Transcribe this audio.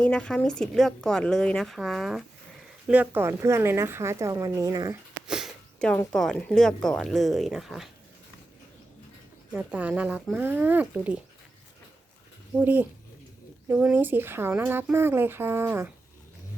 นี่นะคะ มีสิทธิ์เลือกก่อนเลยนะคะ เลือกก่อนเพื่อนเลยนะคะ จองวันนี้นะ จองก่อนเลือกก่อนเลยนะคะ หน้าตาน่ารักมากดูดิ ดูดิ ดูวันนี้สีขาวน่ารักมากเลยค่ะ